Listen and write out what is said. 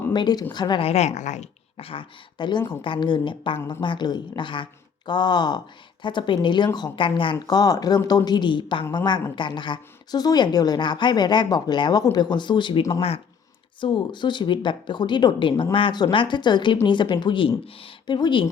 ไม่ได้ถึงขั้นว่าร้ายแรงอะไรนะคะ แต่เรื่องของการเงินเนี่ยปังมากๆเลยนะคะ ก็ถ้าจะเป็นในเรื่องของการงานก็เริ่มต้นที่ดีปังมากๆเหมือนกันนะคะ สู้ๆอย่างเดียวเลยนะคะไพ่ใบแรกบอกอยู่แล้วว่าคุณเป็นคนสู้ชีวิตมากๆ สู้ชีวิตแบบเป็นคนที่โดดเด่นมากๆ ส่วนมากถ้าเจอคลิปนี้จะเป็นผู้หญิง เป็นผู้หญิง